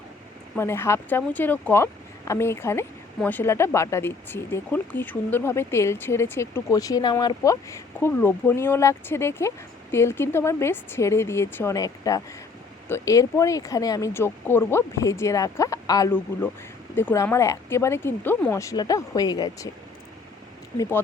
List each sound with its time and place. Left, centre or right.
0.5 s speech: centre